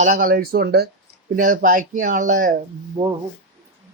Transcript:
പല കളേഴ്സും ഉണ്ട്. പിന്നെ അത് പാക്ക് ചെയ്യാനുള്ള.